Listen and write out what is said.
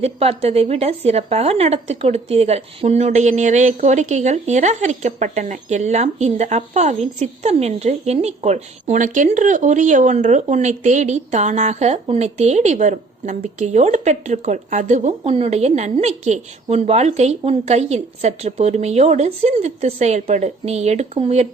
எதிர்பார்த்ததை விட சிறப்பாக நடத்தி கொடுத்தீர்கள். உன்னுடைய நிறைய கோரிக்கைகள் நிராகரிக்கப்பட்டன. எல்லாம் இந்த அப்பாவின் சித்தம் என்று எண்ணிக்கொள். உனக்கென்று உரிய ஒன்று உன்னை தேடி தானாக உன்னை தேடி வரும். நம்பிக்கையோடு பெற்றுக்கொள். அதுவும் உன்னுடைய நன்மைக்கே. உன் வாழ்க்கை உன் கையில். சற்று பொறுமையோடு சிந்தித்து செயல்படு. நீ எடுக்கும் முயற்சி.